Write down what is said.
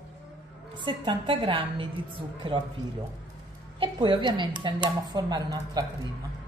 70 grammi di zucchero a velo e poi ovviamente andiamo a formare un'altra crema.